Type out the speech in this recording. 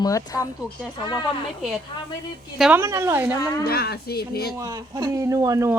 มด ตำถูกใจสวเพราะมันไม่เผ็ด แต่ว่ามันอร่อยนะมัน ย่าสิ มัน เพชร นัว พอดีนัวนัว.